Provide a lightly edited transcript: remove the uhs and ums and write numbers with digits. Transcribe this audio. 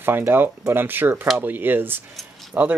Find out, but I'm sure it probably is. Other